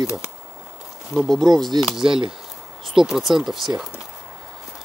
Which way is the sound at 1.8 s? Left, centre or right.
Centre.